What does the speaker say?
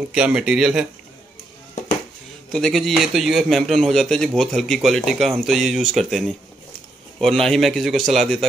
क्या मटेरियल है। तो देखो जी, ये तो यूएफ मेम्ब्रेन हो जाता है जी, बहुत हल्की क्वालिटी का, हम तो ये यूज़ करते नहीं और ना ही मैं किसी को सलाह देता।